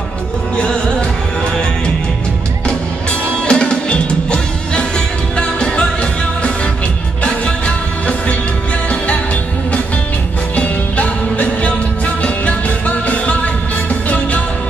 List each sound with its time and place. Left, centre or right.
0.6 s music: centre
3.1 s music: centre
7.2 s music: left
10.5 s music: left